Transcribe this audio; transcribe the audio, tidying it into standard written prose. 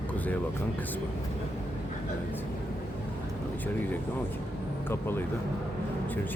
Kuzeye bakan kısmı. Evet. İçeri girecektim ama kapalıydı. İçeri.